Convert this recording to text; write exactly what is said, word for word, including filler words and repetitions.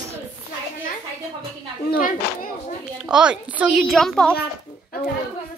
No. Oh, so you jump off. Okay.